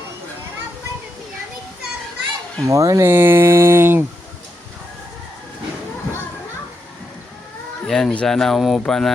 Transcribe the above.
Morning. Yan, sana umupa na.